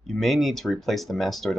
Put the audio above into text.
You may need to replace the mastoid